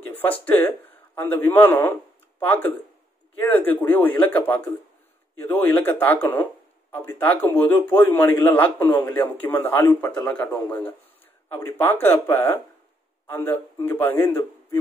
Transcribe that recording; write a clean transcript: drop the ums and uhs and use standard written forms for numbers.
First அந்த விமானம் பார்க்குது, கீழே இருக்கக்கூடிய ஒரு இலக்கை பார்க்குது, ஏதோ இலக்கை தாக்கணும். அப்படி தாக்கும்போது போர் விமானிகள்லாம் லாக் பண்ணுவாங்க இல்லையா, முக்கியமாக அந்த ஹாலிவுட் படத்தெல்லாம் காட்டுவாங்க பாருங்க. அப்படி பார்க்கறப்ப அந்த இங்கே பாருங்க, இந்த